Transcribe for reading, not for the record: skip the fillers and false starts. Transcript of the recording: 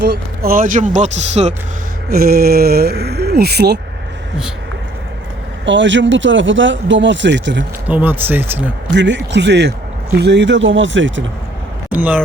Ağacın batısı uslu. Ağacın bu tarafı da domat zeytini. Domat zeytini. Kuzeyi. Kuzeyi de domat zeytini. Bunlar.